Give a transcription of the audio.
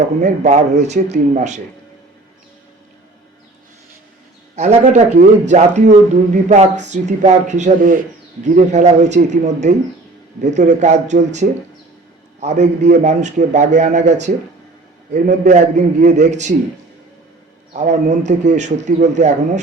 রকমের বার হয়েছে 3 মাসে। এলাকাটাকে জাতীয় দুর্বিপাক স্মৃতি পার্ক হিসাবে ঘিরে ফেলা হয়েছে ইতিমধ্যেই। ভেতরে কাজ চলছে, আবেগ দিয়ে মানুষকে বাগে আনা গেছে। এর মধ্যে একদিন গিয়ে দেখছি, আমার মন থেকে সত্যি বলতে এখনও।